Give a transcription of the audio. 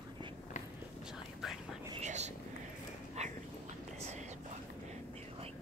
So you pretty much just, I don't know what this is, but maybe like.